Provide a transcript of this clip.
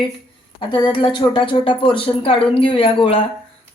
आता त्यातला छोटा छोटा पोर्शन काढून घेऊया गोळा.